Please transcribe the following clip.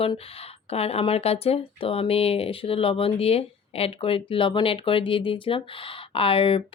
কারণ আমার কাছে, তো আমি শুধু লবণ অ্যাড করে দিয়ে দিয়েছিলাম। আর।